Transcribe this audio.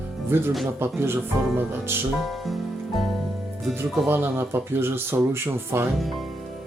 Wydruk na papierze format A3. Wydrukowana na papierze Solution Fine.